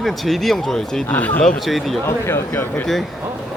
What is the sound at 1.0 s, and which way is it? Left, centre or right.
Speech, left.